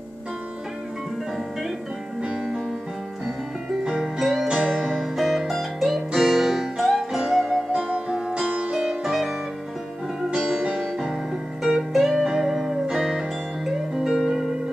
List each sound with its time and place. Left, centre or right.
3.8 s music: centre
4.2 s music: centre
4.5 s music: centre
9.0 s music: centre
10.7 s piano: centre
11.6 s music: centre